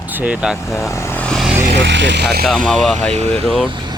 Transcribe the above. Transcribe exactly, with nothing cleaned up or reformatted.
হচ্ছে ঢাকা, এই হচ্ছে ঢাকা মাওয়া হাইওয়ে রোড।